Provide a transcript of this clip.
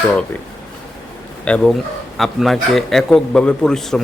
হবে এবং আপনাকে এককভাবে পরিশ্রম।